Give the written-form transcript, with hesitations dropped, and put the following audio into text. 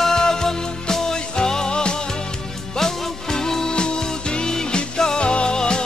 Von toi a bang pu ding hi ta.